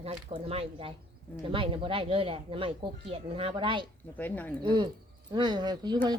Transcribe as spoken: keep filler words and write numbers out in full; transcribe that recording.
หาก่อนน้ำไม้อยู่ได้ น้ำไม้น่ะบ่ได้เลยแหละน้ำไม้โคกเกียดมันหาบ่ได้ มาเป็นหน่อยหนึ่ง อืมอืมให้ผู้คน.